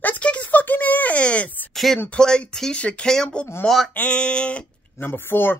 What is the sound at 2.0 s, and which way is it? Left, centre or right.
Speech, centre.